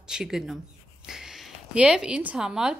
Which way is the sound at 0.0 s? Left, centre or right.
Centre.